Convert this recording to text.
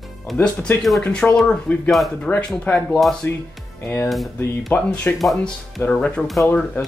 On this particular controller, we've got the directional pad glossy and the button, shake buttons that are retro colored, as